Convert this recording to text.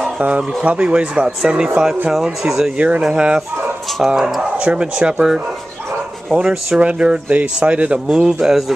He probably weighs about 75 pounds. He's a year and a half German Shepherd. Owner surrendered. They cited a move as the